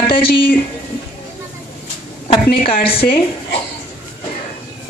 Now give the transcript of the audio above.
माता जी अपने कार से।